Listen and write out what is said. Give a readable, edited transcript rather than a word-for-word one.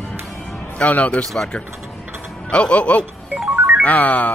Oh no, there's the vodka. Oh, oh, oh.